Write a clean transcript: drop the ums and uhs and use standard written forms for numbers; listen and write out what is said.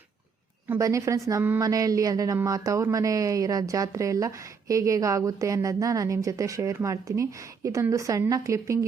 ಬನ್ನಿ ಫ್ರೆಂಡ್ಸ್, ನಮ್ಮ ಮನೆಯಲ್ಲಿ ಅಂದರೆ ನಮ್ಮ ತವ್ರ ಮನೆ ಇರೋ ಜಾತ್ರೆ ಎಲ್ಲ ಹೇಗೆ ಹೇಗೆ ಆಗುತ್ತೆ ಅನ್ನೋದನ್ನ ನಾನು ನಿಮ್ಮ ಜೊತೆ ಶೇರ್ ಮಾಡ್ತೀನಿ. ಇದೊಂದು ಸಣ್ಣ ಕ್ಲಿಪ್ಪಿಂಗ್.